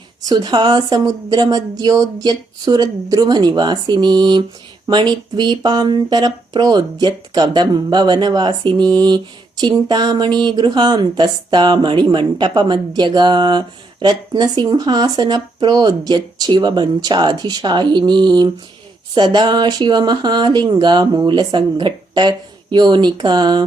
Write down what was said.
ಸುಧಾಸಮುದ್ರಮಧ್ಯೋದ್ಯತ್ಸುರದ್ರುಮನಿವಾಸಿನಿ ಮಣಿದ್ವೀಪಾಂತರಪ್ರೋದ್ಯತ್ಕದಂಬವನವಾಸಿನಿ ಚಿಂತಾಮಣಿಗೃಹಾಂತಸ್ಥ ಮಣಿಮಂಟಪಮಧ್ಯಗಾ ರತ್ನಸಿಂಹಾಸನಪ್ರೋದ್ಯಚ್ಚಿವಮಂಚಾಧಿಶಾಯಿನಿ ಸದಾಶಿವಮಹಾಲಿಂಗ ಮೂಲಸಂಘಟ್ಟ ಯೋನಿಕಾ.